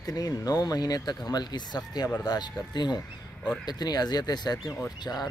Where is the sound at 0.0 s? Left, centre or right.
Left.